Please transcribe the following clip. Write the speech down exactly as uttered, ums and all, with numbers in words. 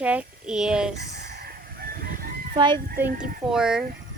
Check is five twenty-four.